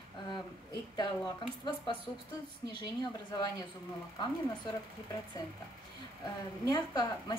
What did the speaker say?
Это лакомство способствует снижению образования зубного камня на 43%. Мягко.